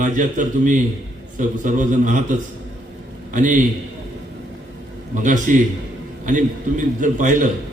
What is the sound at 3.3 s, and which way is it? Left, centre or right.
Speech, right.